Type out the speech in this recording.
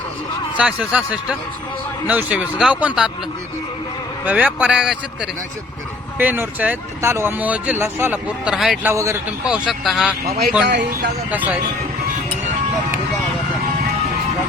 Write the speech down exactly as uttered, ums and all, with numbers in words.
सहाशे सहासष्ट नऊशे वीस. गाव कोणतं आपलं? व्यापार आहे का शेतकरी? पेनूरचे आहेत, तालुका मोहोळ, जिल्हा सोलापूर. तर हाईटला वगैरे तुम्ही पाहू शकता हा फोन कसा आहे.